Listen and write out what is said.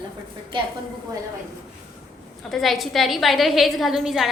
फटफट cab पण book व्हायला पाहिजे. आता जायची तयारी. बाय the हेच घालून मी जाणार.